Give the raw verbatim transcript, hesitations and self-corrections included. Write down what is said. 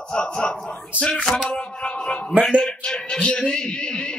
सिर्फ हमारा मैंडेट ये नहीं।